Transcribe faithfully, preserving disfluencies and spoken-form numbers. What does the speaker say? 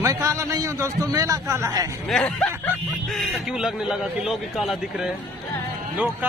मैं काला नहीं हूँ दोस्तों, मेला काला है। क्यों लगने लगा कि लोग ही काला दिख रहे हैं? लोग।